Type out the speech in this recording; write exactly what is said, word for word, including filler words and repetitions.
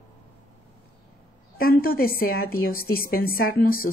Tanto desea Dios dispensarnos sus